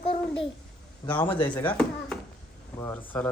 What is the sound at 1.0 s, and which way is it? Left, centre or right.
Speech, centre.